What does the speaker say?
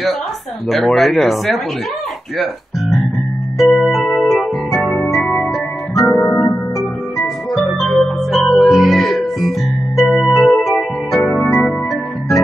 Yep. Awesome. The more you know. Sampled it. Yeah. What a beautiful sample it is.